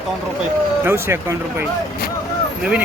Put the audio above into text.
51 रुपये. 951 रुपये. नवीन.